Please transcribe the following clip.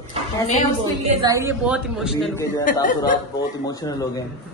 मैं उसके लिए जाहिर है बहुत इमोशनल हूँ। के जो है तासुरात बहुत इमोशनल हो गए।